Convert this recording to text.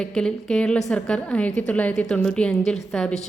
ചിറക്കലിൽ കേരള സർക്കാർ 1995-ൽ സ്ഥാപിച്ച.